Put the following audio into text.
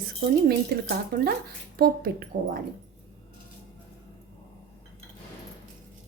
వేసుకొని మెంతులు కాకుండా పోపు పెట్టుకోవాలి.